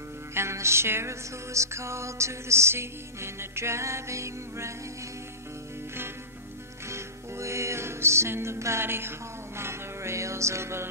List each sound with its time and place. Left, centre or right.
0.3 s music: right
6.9 s music: right